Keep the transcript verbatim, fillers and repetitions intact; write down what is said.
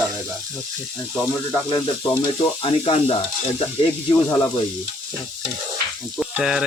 टाकायचा. ओके. आणि टोमॅटो टाकल्यानंतर टोमॅटो आणि कांदा यांचा एक जीव झाला पाहिजे. ओके. आणि तो तर.